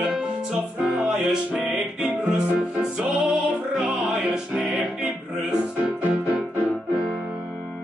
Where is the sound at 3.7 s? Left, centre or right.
Centre.